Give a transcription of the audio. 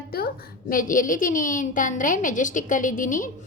ಇವತ್ತು ಎಲ್ಲಿದ್ದೀನಿ ಅಂತ ಅಂದರೆ ಮೆಜೆಸ್ಟಿಕ್ಕಲ್ಲಿದ್ದೀನಿ.